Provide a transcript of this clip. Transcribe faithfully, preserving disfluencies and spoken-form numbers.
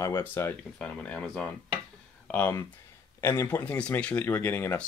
My website. You can find them on Amazon. Um, and the important thing is to make sure that you are getting enough.